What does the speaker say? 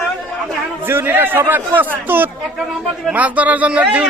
জিউনিরা সবাই প্রস্তুত মাছ ধরার জন্য। জিউ।